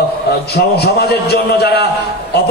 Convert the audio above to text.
সমাজের জন্য যারা।